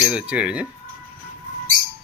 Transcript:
ചെയ്ത് വെച്ച് കഴിഞ്ഞ്.